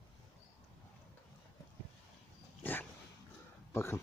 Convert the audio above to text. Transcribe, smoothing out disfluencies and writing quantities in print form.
Gel. Bakın.